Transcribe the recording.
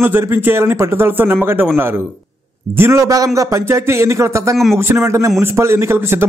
జరిపించేయాలని పట్టుదలతో నిమ్మగడ్డ ఉన్నారు. దీనిలో భాగంగా పంచాయతీ ఎన్నికల తతంగం ముగిసిన వెంటనే మున్సిపల్ ఎన్నికలకు సిద్ధం.